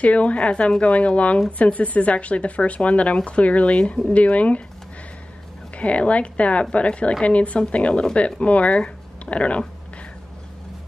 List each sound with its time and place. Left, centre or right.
0.0 s speech: left
3.7 s speech: left
4.1 s speech: left
5.8 s speech: left